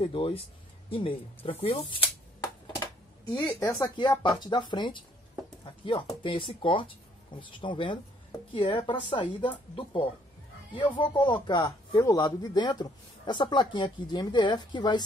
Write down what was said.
32,5, tranquilo? E essa aqui é a parte da frente. Aqui, ó, tem esse corte, como vocês estão vendo, que é para a saída do pó. E eu vou colocar pelo lado de dentro essa plaquinha aqui de MDF que vai